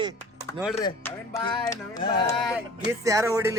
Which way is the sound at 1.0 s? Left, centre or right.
Centre.